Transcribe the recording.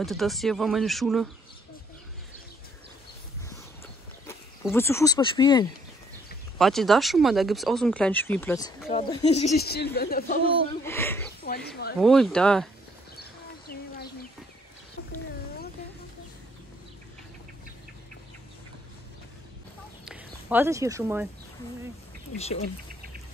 Leute, das hier war meine Schule. Wo willst du Fußball spielen? Wart ihr da schon mal? Da gibt's auch so einen kleinen Spielplatz. Ich chill Manchmal. Wo? Da. Wartet hier schon mal. Ich schon.